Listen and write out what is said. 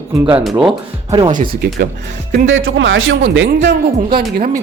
공간으로 활용하실 수 있게끔. 근데 조금 아쉬운 건 냉장고 공간이긴 합니다.